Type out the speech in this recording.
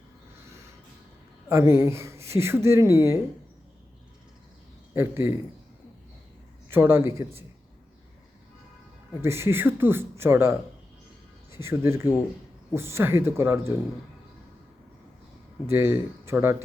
আমি শিশুদের নিয়ে একটি ছড়া লিখেছি, একটি শিশুতোষ ছড়া, শিশুদেরকে উৎসাহিত করার জন্য যে ছড়াটি।